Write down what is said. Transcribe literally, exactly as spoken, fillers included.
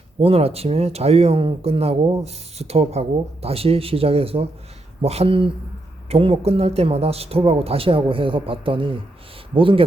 오늘 아침에 자유형 끝나고 스톱하고 다시 시작해서 뭐 한 종목 끝날 때마다 스톱하고 다시 하고 해서 봤더니 모든 게.